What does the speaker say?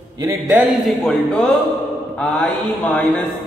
यानी del is equal to I minus।